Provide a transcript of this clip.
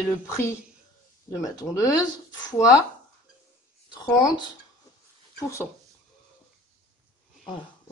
Le prix de ma tondeuse fois 30%. Voilà.